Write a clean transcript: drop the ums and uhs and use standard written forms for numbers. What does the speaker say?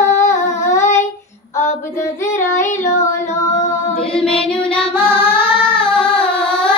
آبہٕ دٔدرے لولو۔ دِل مےٚ نیوٗ نما۔